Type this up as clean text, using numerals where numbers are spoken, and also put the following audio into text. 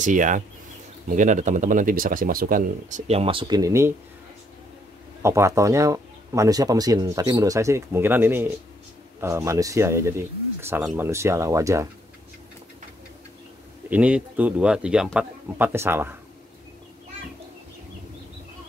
Ya. Mungkin ada teman-teman nanti bisa kasih masukan yang masukin ini operatornya manusia apa mesin. Tapi menurut saya sih kemungkinan ini manusia ya, jadi kesalahan manusia lah, wajar. Ini tuh 2, 3, 4, 4-nya salah.